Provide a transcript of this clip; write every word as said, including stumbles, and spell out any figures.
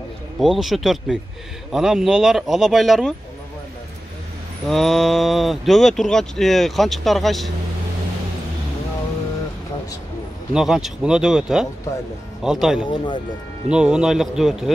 Болушу төрт миң. Анан мыналар алабайларбы? Дөбөт ургач канчыктары кайсы? Мына канчык. Мына канчык, мына дөбөт, а? Алты айлык. Алты айлык. Он айлык. Мына он айлык дөбөт.